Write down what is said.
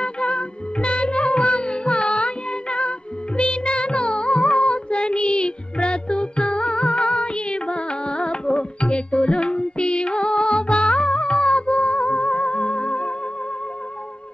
నను అమ్మాయన విననోచని బ్రతుకాయే బాబు, ఎటులుంటివో బాబు.